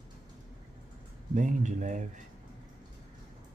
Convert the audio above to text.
Bem de leve.